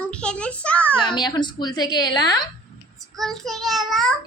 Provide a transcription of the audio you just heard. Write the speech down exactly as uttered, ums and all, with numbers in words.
খেলেছো? আমি এখন স্কুল থেকে এলাম। স্কুল থেকে এলাম।